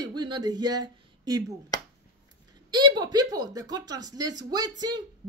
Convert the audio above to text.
We no dey hear Igbo. Igbo people, they come translate wetin.